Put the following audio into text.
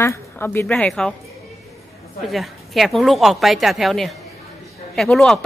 เอาบิลไปให้เขา จ้ะ แขกเพิ่งลุกออกไปจ้ะแถวเนี่ย แขกเพิ่งลุกออก